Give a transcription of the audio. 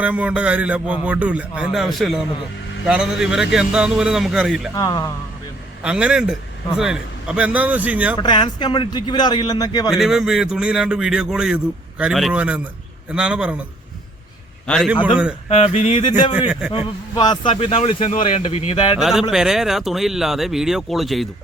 പറയാൻ പോകേണ്ട കാര്യമില്ല, പോയിട്ടുമില്ല, അതിന്റെ ആവശ്യമില്ല നമുക്ക്. കാരണം എന്താ വെച്ചാ ഇവരൊക്കെ എന്താന്ന് പോലും നമുക്കറിയില്ല. അങ്ങനെയുണ്ട്, മനസ്സിലായില്ലേ? അപ്പൊ എന്താന്ന് വെച്ച് കഴിഞ്ഞാൽ ട്രാൻസ് കമ്മ്യൂണിറ്റിക്ക് ഇവർ അറിയില്ലെന്നൊക്കെ പിന്നെ ഇവൻ തുണിയിലാണ്ട് വീഡിയോ കോൾ ചെയ്തു കാര്യം മുഴുവനെന്ന് എന്നാണ് പറയണത്. കാര്യം മുഴുവൻ. വിനീതിന്റെ വാട്സാപ്പിൽ നിന്നാ വിളിച്ചെന്ന് പറയണ്ട വിനീതായിട്ട്. അതായത് പെരേര തുണിയില്ലാതെ വീഡിയോ കോൾ ചെയ്തു.